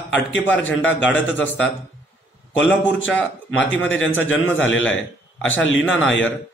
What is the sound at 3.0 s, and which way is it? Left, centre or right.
A man's voice, left.